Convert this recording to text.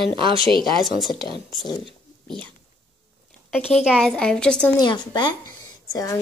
And I'll show you guys once I've done, so yeah. Okay guys, I've just done the alphabet, so I'm